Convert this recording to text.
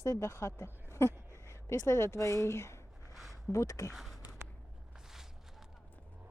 Пішли до хати. Пішли до твоєї будки.